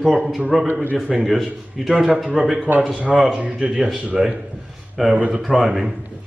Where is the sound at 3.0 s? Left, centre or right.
Right.